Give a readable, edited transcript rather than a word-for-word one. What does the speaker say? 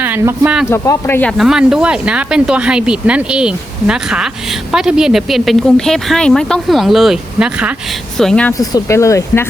านมากๆ แล้วก็ประหยัดน้ำมันด้วยนะ เป็นตัวไฮบริดนั่นเองนะคะป้ายทะเบียนเดี๋ยวเปลี่ยนเป็นกรุงเทพให้ไม่ต้องห่วงเลยนะคะ สวยงามสุดๆไปเลยนะ